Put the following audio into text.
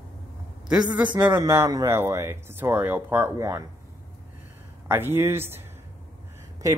This is the Snowdoun Mountain Railway tutorial, part 1. I've used paper